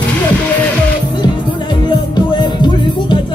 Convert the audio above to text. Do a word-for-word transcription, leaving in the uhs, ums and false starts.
연도에 거스리구나 연도에 풀고 가자.